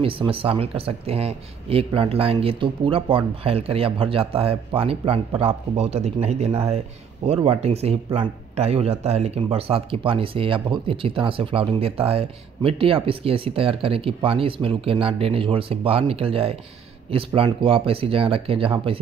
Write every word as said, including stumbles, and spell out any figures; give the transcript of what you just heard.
इस समय शामिल कर सकते हैं। एक प्लांट लाएंगे तो पूरा पॉट फैल कर या भर जाता है। पानी प्लांट पर आपको बहुत अधिक नहीं देना है। ओवर वाटरिंग से ही प्लांट ड्राई हो जाता है, लेकिन बरसात के पानी से यह बहुत ही अच्छी तरह से फ्लावरिंग देता है। मिट्टी आप इसकी ऐसी तैयार करें कि पानी इसमें रुके ना, ड्रेनेज होल से बाहर निकल जाए। इस प्लांट को आप ऐसी जगह रखें जहां पर इसे।